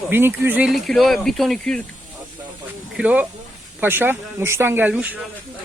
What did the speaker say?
1250 kilo, 1 ton 200 kilo paşa Muş'tan gelmiş.